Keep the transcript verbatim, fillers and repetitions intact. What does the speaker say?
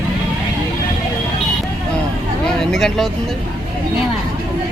ఆ, ఎన్ని గంటలు అవుతుంది? మేమా?